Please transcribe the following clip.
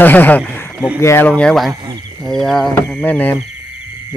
Một ghe luôn nha các bạn. Thì mấy anh em.